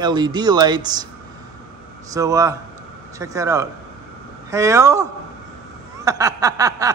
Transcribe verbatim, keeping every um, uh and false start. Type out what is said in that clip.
L E D lights. So uh, check that out. Hey-o!